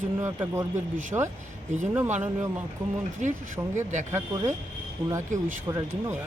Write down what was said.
জন্য একটা গর্বের বিষয়। এই জন্য মাননীয় মুখ্যমন্ত্রীর সঙ্গে দেখা করে ওনাকে উইশ করার জন্য।